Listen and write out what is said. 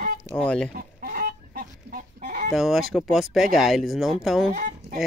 Olha. Então eu acho que eu posso pegar. Eles não estão.